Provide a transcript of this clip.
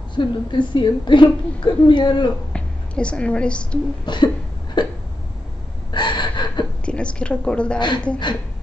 Soy lo que siento y no puedo cambiarlo. Esa no eres tú. Tienes que recordarte.